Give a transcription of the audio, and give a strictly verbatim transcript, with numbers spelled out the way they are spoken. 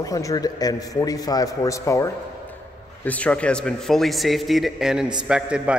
hundred forty-five horsepower. This truck has been fully safetied and inspected by